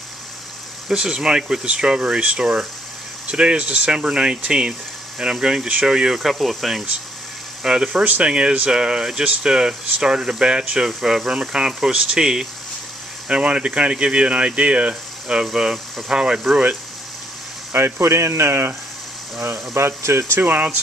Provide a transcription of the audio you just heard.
This is Mike with the Strawberry Store. Today is December 19th, and I'm going to show you a couple of things. The first thing is I just started a batch of vermicompost tea, and I wanted to kind of give you an idea of how I brew it. I put in about 2 ounces.